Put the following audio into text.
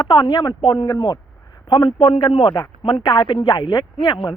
ตอนนี้มันปนกันหมดพอมันปนกันหมดอ่ะมันกลายเป็นใหญ่เล็กเนี่ยเหมือน